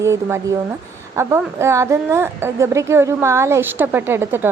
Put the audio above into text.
ഇത് മതിയോ എന്ന്. അപ്പം അതിന്ന് ഗബ്രിക്ക് ഒരു മാല ഇഷ്ടപ്പെട്ട് എടുത്തിട്ടുണ്ട്.